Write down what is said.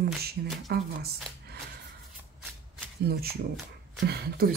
Мужчины о вас ночью. То есть.